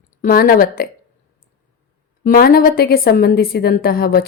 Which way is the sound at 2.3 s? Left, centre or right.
Left.